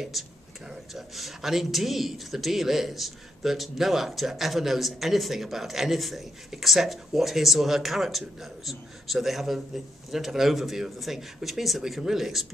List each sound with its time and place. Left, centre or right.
0.2 s speech: centre